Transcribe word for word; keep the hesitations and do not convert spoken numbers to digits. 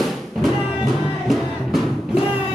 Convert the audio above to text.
Yeah, yeah, yeah.